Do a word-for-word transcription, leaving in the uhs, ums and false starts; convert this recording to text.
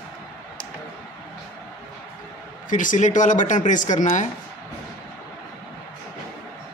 फिर सिलेक्ट वाला button press करना है।